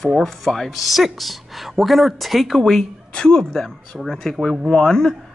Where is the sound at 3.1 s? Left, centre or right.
Centre.